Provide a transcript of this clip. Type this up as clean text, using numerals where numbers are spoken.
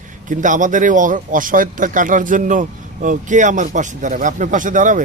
কিন্তু আমাদের এই অসহায়তা কাটার জন্য কে আমার পাশে দাঁড়াবে? আপনার পাশে দাঁড়াবে?